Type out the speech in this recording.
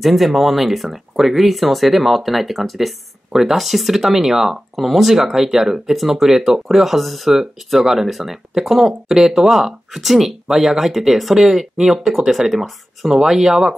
全然回んないんですよね。これグリスのせいで回ってないって感じです。これ脱脂するためには、この文字が書いてある鉄のプレート、これを外す必要があるんですよね。で、このプレートは、縁にワイヤーが入ってて、それによって固定されてます。そのワイヤーは